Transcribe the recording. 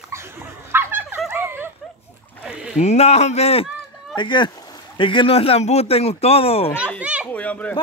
No, hombre. Es que no zambuten todos. Uy, hombre.